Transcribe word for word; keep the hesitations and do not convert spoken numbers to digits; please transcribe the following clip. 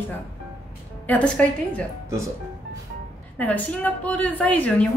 いや、私から言っていい？じゃん。どうぞ。なんかシンガポール在住日本。